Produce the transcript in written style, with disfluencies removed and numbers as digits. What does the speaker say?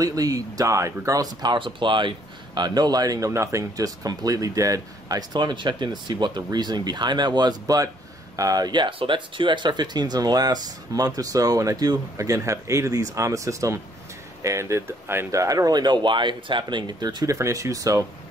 Completely died, regardless of power supply, no lighting, no nothing, just completely dead. I still haven't checked in to see what the reasoning behind that was, but yeah, so that's two XR15s in the last month or so, and I do, again, have 8 of these on the system, and I don't really know why it's happening. There are two different issues, so